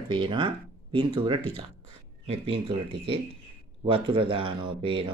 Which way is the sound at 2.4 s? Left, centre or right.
Right.